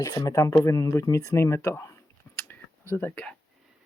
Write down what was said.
Там повинен бути міцний метал. Це таке.